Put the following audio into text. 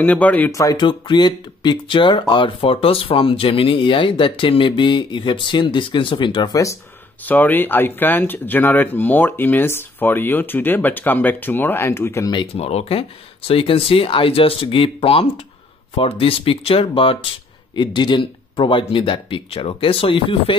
Whenever you try to create picture or photos from Gemini AI, that time maybe you have seen this kinds of interface. Sorry, I can't generate more image for you today, but come back tomorrow and we can make more. Okay, so you can see I just give prompt for this picture, but it didn't provide me that picture. Okay, so if you face